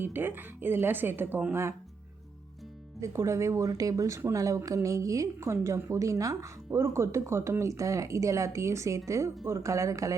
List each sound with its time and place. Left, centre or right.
0.0 s speech: right
3.0 s a woman's voice: right